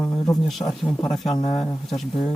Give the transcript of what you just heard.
Również archiwum parafialne chociażby.